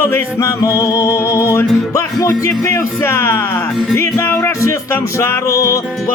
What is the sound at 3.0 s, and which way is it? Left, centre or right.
Speech, left.